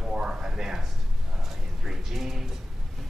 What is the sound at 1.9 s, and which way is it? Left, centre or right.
Speech, centre.